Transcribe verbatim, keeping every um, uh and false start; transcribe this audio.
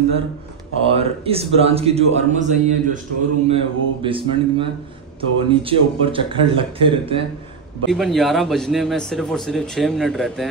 अंदर। और इस ब्रांच की जो अरमज़ई है, जो स्टोर रूम है, वो बेसमेंट में, तो नीचे ऊपर चक्कर लगते रहते हैं। तकरीबन ग्यारह बजने में सिर्फ और सिर्फ छः मिनट रहते हैं।